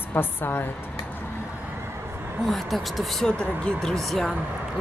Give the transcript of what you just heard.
Спасает. Ой, так что все, дорогие друзья.